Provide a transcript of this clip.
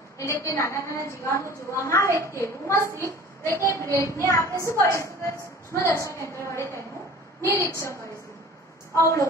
એટલે કે નાના નાના જીવાણુ જોવામાં આવે તેવું મશીન. એટલે કે બ્રેડને આપણે શું કરીશું? તો સૂક્ષ્મદર્શક યંત્ર વડે તેનું નિરીક્ષણ કરીશું, અવલોકન.